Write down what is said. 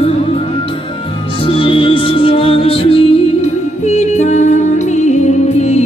是相许的当年的。